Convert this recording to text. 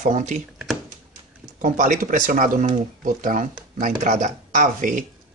Fonte, com palito pressionado no botão, na entrada AV.